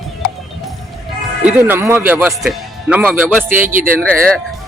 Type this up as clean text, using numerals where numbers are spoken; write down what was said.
ಇದು ನಮ್ಮ ವ್ಯವಸ್ಥೆ. ನಮ್ಮ ವ್ಯವಸ್ಥೆ ಹೇಗಿದೆ ಅಂದರೆ.